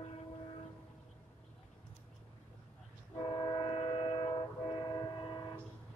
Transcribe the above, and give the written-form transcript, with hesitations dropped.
(no speech)